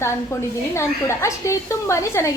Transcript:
ಅನ್ಕೊಂಡಿದ್ದೀನಿ. ನಾನು ಕೂಡ ಅಷ್ಟೇ ತುಂಬಾನೇ ಚೆನ್ನಾಗಿ.